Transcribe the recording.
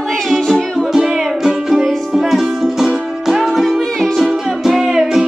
Wish you a Merry Christmas. I wanna wish you a Merry.